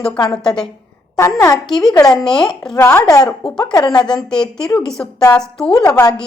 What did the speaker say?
ಕಾಣುತ್ತದೆ. ತನ್ನ ಕಿವಿಗಳನ್ನೇ ರಾಡಾರ್ ಉಪಕರಣದಂತೆ ತಿರುಗಿಸುತ್ತಾ ಸ್ಥೂಲವಾಗಿ.